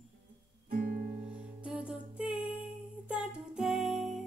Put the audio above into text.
嘟嘟滴答嘟滴。